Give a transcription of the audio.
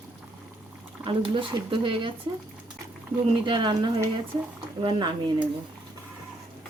আলুগুলো সেদ্ধ হয়ে গেছে, ঘুগনিটা রান্না হয়ে গেছে, এবার নামিয়ে নেব।